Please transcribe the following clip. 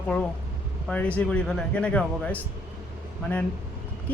কৰোঁ, পাইৰেচি কৰি পেলাই কেনেকৈ হ'ব গাইজ? মানে।